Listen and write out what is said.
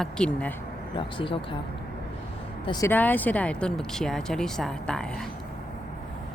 กินนะ ดอกสีขาวๆ แต่เสียดายเสียดายต้นบักเขียชลิสาตายอะ